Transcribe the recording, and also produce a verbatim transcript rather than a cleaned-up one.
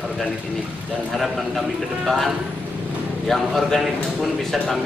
Organik ini. Dan harapan kami ke depan, yang organik pun bisa kami.